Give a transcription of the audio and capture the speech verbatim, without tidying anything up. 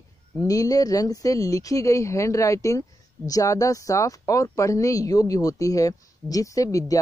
नीले रंग से लिखी गई हैंडराइटिंग ज़्यादा साफ और पढ़ने योग्य होती है, जिससे विद्यार्थी।